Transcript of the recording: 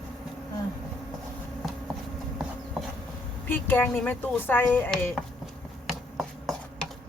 พริกแกงนี่แม่ตู้ใส่ไอ้